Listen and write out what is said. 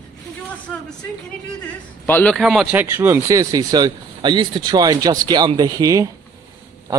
You are servicing, can you do this? But look how much extra room, seriously. So I used to try and just get under here.